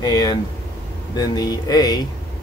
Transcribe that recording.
And then the A